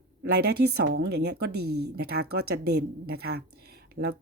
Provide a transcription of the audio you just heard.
รายได้ที่ 2 อย่างเงี้ยก็ดีนะคะ ก็จะเด่นนะคะ แล้ว